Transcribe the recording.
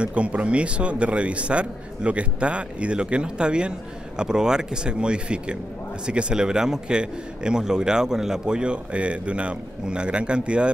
El compromiso de revisar lo que está y de lo que no está bien, aprobar que se modifique. Así que celebramos que hemos logrado con el apoyo de una gran cantidad de